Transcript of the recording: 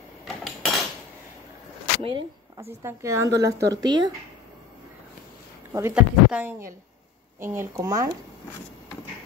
Miren, así están quedando las tortillas. Ahorita aquí están en el comal.